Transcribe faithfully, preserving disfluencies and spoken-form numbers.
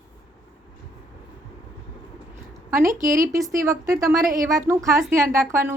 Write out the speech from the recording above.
અને કેરી પીસતી વખતે તમારે એ વાતનું ખાસ ધ્યાન રાખવાનું.